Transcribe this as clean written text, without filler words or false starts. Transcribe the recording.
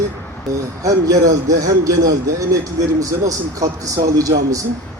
Hem yerelde hem genelde emeklilerimize nasıl katkı sağlayacağımızın.